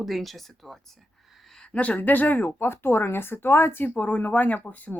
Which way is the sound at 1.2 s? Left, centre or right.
Centre.